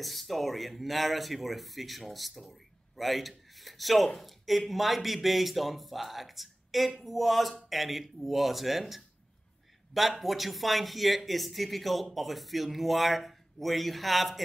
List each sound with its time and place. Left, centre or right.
0.0 s speech: centre